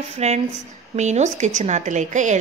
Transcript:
Friends, Meenu's kitchen ആർട്ടിലേക്ക്.